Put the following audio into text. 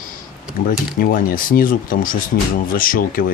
Обратите внимание снизу, потому что снизу он защелкивает.